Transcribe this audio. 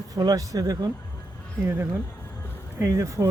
ফুল আসছে দেখুন, এই যে দেখুন, এই যে ফুল।